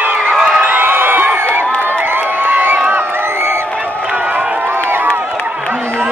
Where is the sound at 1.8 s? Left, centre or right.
Right.